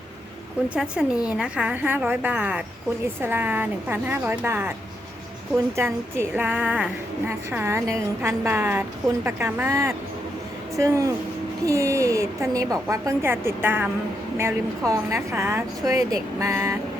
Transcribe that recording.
คุณชัชนีนะคะ500 บาท คุณอิสรา 1,500 บาท คุณจันจิรานะคะ1,000 บาท คุณปกามาศ ซึ่งพี่ท่านนี้บอกว่าเพิ่งจะติดตามแมวริมคลองนะคะ ช่วยเด็กมา